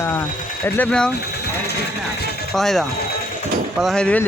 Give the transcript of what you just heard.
ఎట్లా చెప్పినావు? 15? 15,000.